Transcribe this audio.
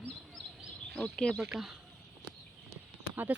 Okay बघा. आता.